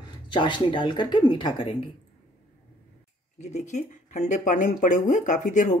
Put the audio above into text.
चाशनी डाल करके मीठा करेंगे। ये देखिए ठंडे पानी में पड़े हुए काफ़ी देर हो।